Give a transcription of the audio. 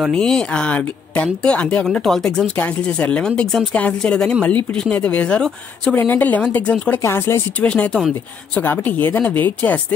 10th అంతేకాకుండా 12th exams cancel చేశారు. 11th exams cancel చేయలేదని మళ్ళీ పిటిషన్ అయితే వేశారు. సో ఇప్పుడు ఏంటంటే 11th exams కూడా క్యాన్సిల్ అయ్యే సిచ్యువేషన్ అయితే ఉంది. సో కాబట్టి ఏదైనా వెయిట్ చేస్తే.